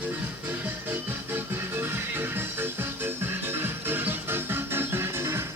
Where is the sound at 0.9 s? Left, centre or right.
Right.